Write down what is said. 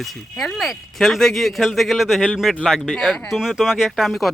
Helmet. খেলতে গেলে তো হেলমেট লাগবে। হ্যাঁ। তোমাকে একটা আমি কথা।